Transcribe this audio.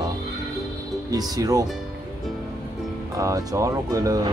Ishiro, chó Rottweiler.